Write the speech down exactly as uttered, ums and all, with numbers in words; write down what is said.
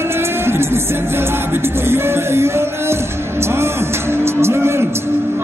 Di seen bi di ko yoole yoole. Ah, yëngal.